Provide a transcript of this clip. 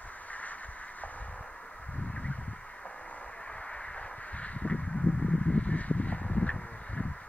(no speech)